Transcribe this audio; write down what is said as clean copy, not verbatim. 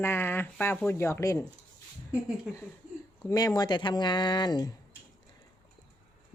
นาป้าพูดหยอกเล่น คุณแม่มัวแต่ทำงาน